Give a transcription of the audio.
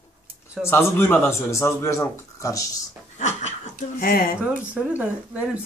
Sazı duymadan söyle. Sazı duyarsan karışırsın. He. Doğru söyle de benim.